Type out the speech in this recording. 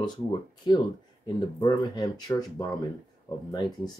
Who were killed in the Birmingham church bombing of 19.